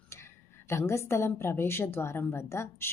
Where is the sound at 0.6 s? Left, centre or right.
Left.